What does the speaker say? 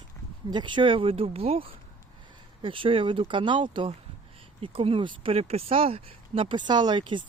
Якщо я веду блог, якщо я веду канал, то і комусь переписала, написала якісь.